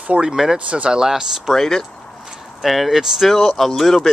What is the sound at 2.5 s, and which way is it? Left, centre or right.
Speech, centre.